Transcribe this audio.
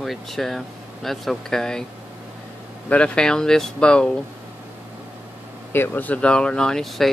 Which, that's okay. But I found this bowl. It was $1.97.